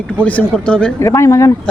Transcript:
একটু পরিশ্রম করতে হবে। এটা পানি মজা না।